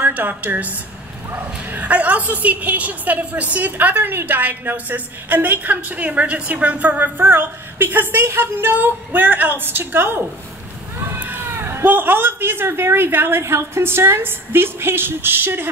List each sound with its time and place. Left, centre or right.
0.0 s a woman's voice: right
11.1 s a sound: right
11.8 s a woman's voice: right